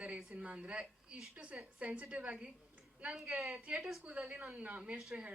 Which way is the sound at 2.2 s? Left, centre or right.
Right.